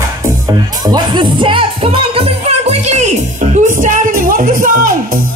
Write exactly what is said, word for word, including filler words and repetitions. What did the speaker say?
What's the step? Come on, come in front quickly. Who's starting? What's the song?